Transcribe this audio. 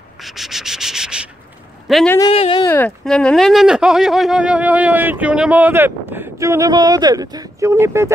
نه نه نه نه نه نه نه نه نه، های های های های های، جون مادر، جون مادر، جون پدر.